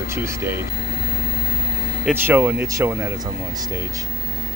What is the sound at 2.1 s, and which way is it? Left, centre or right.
Speech, centre.